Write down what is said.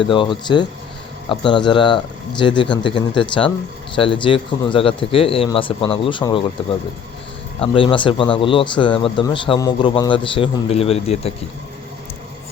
দেওয়া হচ্ছে। আপনারা যারা যে যেখান থেকে নিতে চান, চাইলে যে কোনো জায়গা থেকে এই মাছের পোনাগুলো সংগ্রহ করতে পারবেন। আমরা এই মাছের পোনাগুলো অক্সিজেনের মাধ্যমে সমগ্র বাংলাদেশে হোম ডেলিভারি দিয়ে থাকি।